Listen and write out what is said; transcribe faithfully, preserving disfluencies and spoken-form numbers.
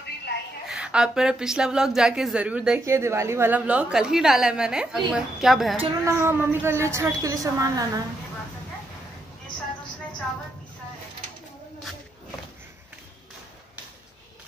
आप मेरा पिछला व्लॉग जाके ज़रूर देखिए, दिवाली वाला व्लॉग कल ही डाला है मैंने। क्या बहन, चलो ना, हाँ मम्मी के लिए छठ के लिए सामान लाना है।